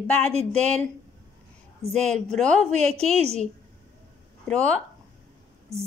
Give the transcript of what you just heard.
بعد الدال زال. برافو يا كيجي. راء.